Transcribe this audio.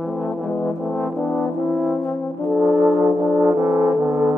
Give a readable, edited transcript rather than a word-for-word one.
(no speech)